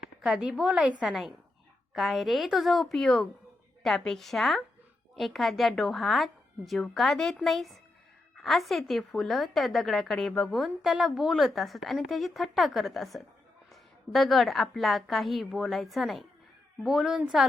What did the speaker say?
कधी बोलायचा नाही. काय रे तुझा उपयोग? त्यापेक्षा एखाद्या डोहात जीव का देत नाहीस? असे ते फुलं त्या दगडाकडे बघून त्याला बोलत असत आणि त्याची थट्टा करत असत. दगड आपला काही बोलायचं नाही. बोलून चालून.